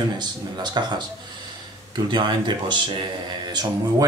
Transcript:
En las cajas que últimamente pues son muy buenas.